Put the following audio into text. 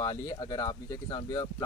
लिए। अगर आप भी किसान भैया।